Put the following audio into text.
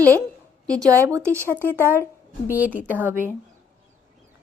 যে জয়াবতীর সাথে তার বিয়ে দিতে হবে।